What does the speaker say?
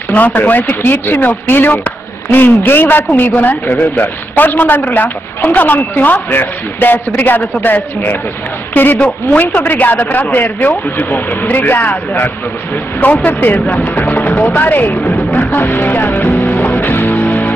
Nossa, com esse kit, meu filho, ninguém vai comigo, né? É verdade. Pode mandar embrulhar. Como que é o nome do senhor? Décio. Décio, obrigada, seu Décio. Querido, muito obrigada, prazer, viu? Tudo de bom pra você. Obrigada. Felicidade pra você. Com certeza. Voltarei. Obrigada.